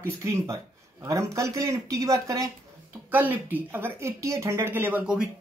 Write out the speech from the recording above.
Screen पर। अगर हम कल के लिए निफ्टी की बात करें तो कल निफ्टी अगर 8800 के लेवल को भी